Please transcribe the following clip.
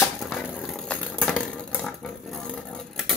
(no speech)